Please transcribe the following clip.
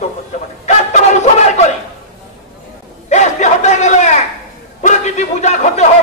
করতে পারে। কাজ তো বাবু সবাই করে। এসটি হতে গেলে প্রকৃতি পূজা হতে হবে।